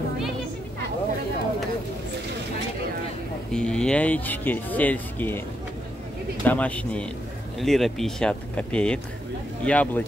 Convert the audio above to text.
Яички сельские, домашние, лира 50 копеек. Яблочки.